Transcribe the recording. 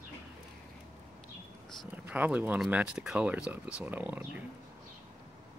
So I probably want to match the colors up is what I want to do.